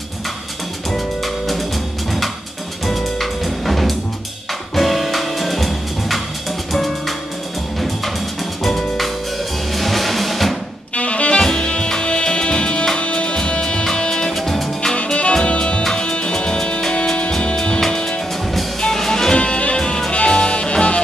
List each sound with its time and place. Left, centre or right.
0.9 s music: centre
2.9 s music: centre
9.7 s music: centre
11.0 s music: left
11.3 s saxophone: centre
12.0 s music: left
14.3 s music: centre
15.3 s music: left
19.3 s music: left